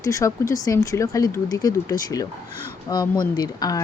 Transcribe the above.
সব কিছু সেম ছিল, খালি দুদিকে দুটো ছিল মন্দির। আর।